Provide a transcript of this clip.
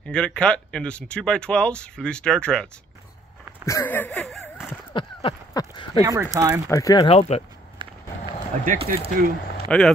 And get it cut into some 2x12s for these stair treads. Hammer time. I can't help it. Addicted to. Oh, yeah,